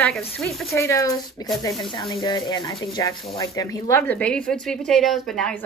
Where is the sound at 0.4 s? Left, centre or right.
Centre.